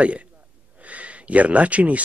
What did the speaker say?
Je. Jer načini.